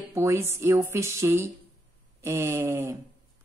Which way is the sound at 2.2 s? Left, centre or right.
Right.